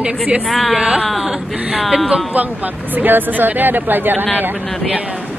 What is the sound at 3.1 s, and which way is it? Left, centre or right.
Speech, right.